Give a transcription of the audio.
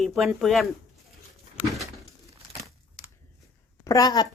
เพื่อนๆ พระอา